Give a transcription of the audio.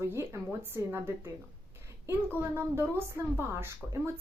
Свої емоції на дитину. Інколи нам, дорослим, важко.